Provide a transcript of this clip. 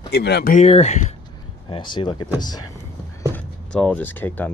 Even up here. Yeah, see, look at this. It's all just caked on.